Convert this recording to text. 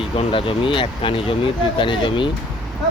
গন্ডা জমি, এক কানি জমি, দুই কানি জমি।